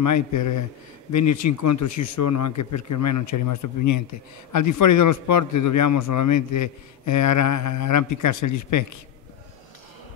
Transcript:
Ormai per venirci incontro ci sono, anche perché ormai non c'è rimasto più niente. Al di fuori dello sport dobbiamo solamente arrampicarsi agli specchi.